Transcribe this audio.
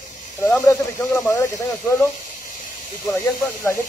El alambre hace fricción con la madera que está en el suelo y con la yesca.